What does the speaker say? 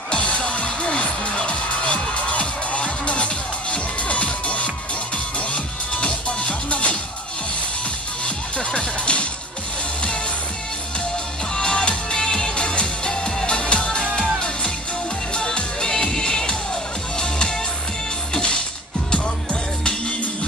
Come with me.